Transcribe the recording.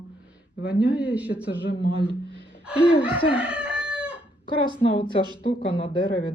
Воняє ще це ж емаль. І оця красна оця штука на дереві.